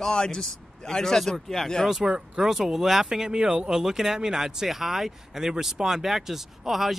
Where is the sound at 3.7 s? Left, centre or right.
Centre.